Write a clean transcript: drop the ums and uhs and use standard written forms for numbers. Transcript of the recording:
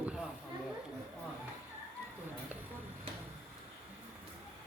ครอง พ่อแม่คุ้มครอง